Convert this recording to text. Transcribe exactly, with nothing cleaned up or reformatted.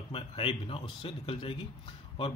में आए बिना उससे निकल जाएगी और।